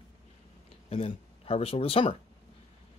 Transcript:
And then harvest over the summer.